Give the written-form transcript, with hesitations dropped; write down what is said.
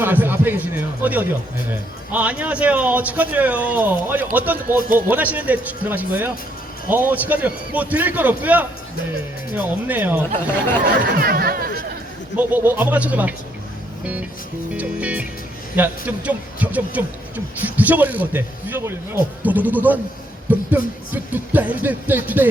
앞에 계시네요. 어디 어디요? 네. 아, 안녕하세요. 축하드려요. 아니, 어떤 뭐 원하시는데 들어가신 거예요? 축하드려요. 뭐 드릴 건 없고요? 네. 그냥 없네요. 뭐 아무거나 쳐줘봐. 야, 좀 부셔버리는 거 어때? 부셔버리는 거요? 도도도도돈 뚱뚱 뚜뚜.